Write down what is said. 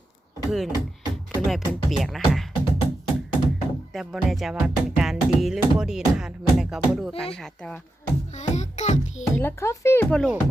พื้นไม้เพิ่นเปียกนะคะ แต่บ่แน่ใจว่าเป็นการดีหรือบ่ดีนะคะแม่น้อยก็บ่รู้กันค่ะ แต่ว่า Coffee. แล้ว coffee บ่ลูก